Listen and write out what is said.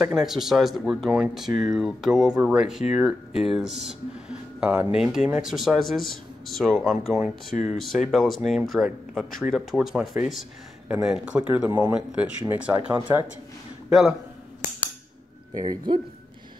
Second exercise that we're going to go over right here is name game exercises. So I'm going to say Bella's name, drag a treat up towards my face, and then click her the moment that she makes eye contact. Bella. Very good.